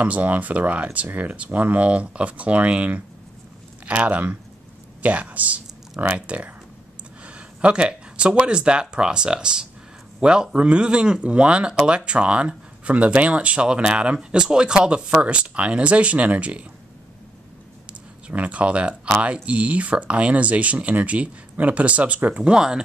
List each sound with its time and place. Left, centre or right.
0.0 s speech: right; by 14.8 s centre
15.0 s speech: right
17.8 s speech: right
22.4 s speech: centre